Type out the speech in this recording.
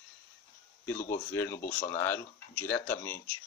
pelo governo Bolsonaro, diretamente.